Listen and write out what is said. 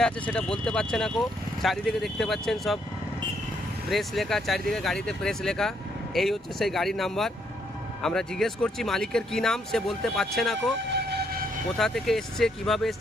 আছে সেটা বলতে পারছে না কো। চারিদিকে দেখতে পাচ্ছেন সব প্রেস লেখা, চারিদিকে গাড়িতে প্রেস লেখা। এই হচ্ছে সেই গাড়ির নাম্বার। আমরা জিজ্ঞেস করছি মালিকের কি নাম, সে বলতে পারছে না কো। কোথা থেকে এসছে, কিভাবে এসছে।